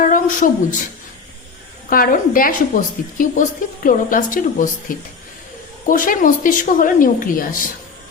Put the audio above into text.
রং সবুজ কারণ ড্যাশ উপস্থিত। কি উপস্থিত? ক্লোরোপ্লাস্টের উপস্থিত। কোষের মস্তিষ্ক হলো নিউক্লিয়াস।